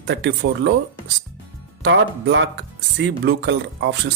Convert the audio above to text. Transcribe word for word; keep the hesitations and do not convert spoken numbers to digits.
Thirty ఫోర్లో star black, sea blue colour options.